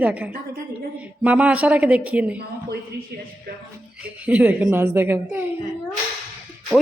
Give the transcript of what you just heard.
দেখা, মামা আসার আগে দেখিয়ে নে। এই দেখো নাচ দেখাবে।